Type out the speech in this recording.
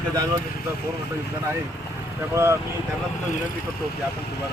जाधवांचं सुद्धा फार मोठं योगदान आहे. त्यामुळं मी त्यांना सुद्धा विनंती करतो की आपण शुभारंभ.